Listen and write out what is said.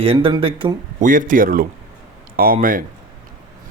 என்றென்றைக்கும் உயர்த்தி அருளும். ஆமென்.